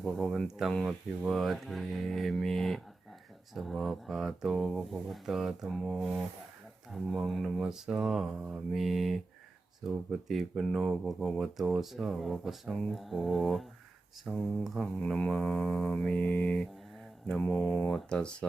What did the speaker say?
Bhagavantaṃ abhivādemi. Svākkhāto bhagavatā dhammo, dhammaṃ namassāmi. Supaṭipanno bhagavato sāvakasaṅgho, saṅghaṃ namāmi. Namo tassa